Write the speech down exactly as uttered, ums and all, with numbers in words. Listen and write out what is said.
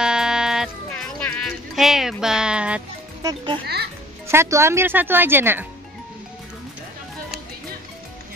Hebat. Satu, ambil satu aja, Nak.